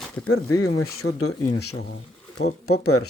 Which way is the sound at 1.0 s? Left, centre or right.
Left.